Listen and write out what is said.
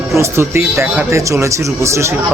প্রস্তুতি দেখাতে চলেছি রূপশ্রী শিল্প।